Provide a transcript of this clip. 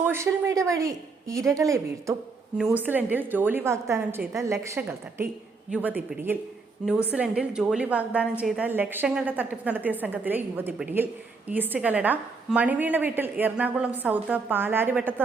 Social media വഴി ഇരകളെ വീഴ്ത്തും. ന്യൂസിലൻഡിൽ ജോലി വാഗ്ദാനം ചെയ്ത ലക്ഷങ്ങൾ തട്ടി യുവതി പിടിയിൽ. ന്യൂസിലൻഡിൽ ജോലി വാഗ്ദാനം ചെയ്ത ലക്ഷങ്ങളുടെ തട്ടിപ്പ് നടത്തിയ സംഘത്തിലെ യുവതി പിടിയിൽ. ഈസ്റ്റ് കല്ലട മണിവീണ വീട്ടിൽ എറണാകുളം സൗത്ത് പാലാരിവട്ടത്ത്.